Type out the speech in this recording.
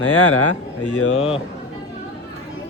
నయారా? అయ్యో.